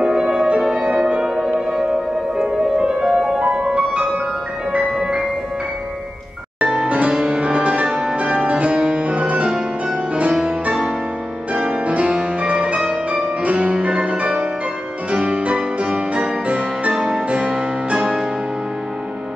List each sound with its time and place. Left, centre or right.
0.0 s music: centre
2.4 s music: right
6.9 s music: right
8.5 s music: right
11.5 s music: right
12.8 s music: centre
13.4 s music: right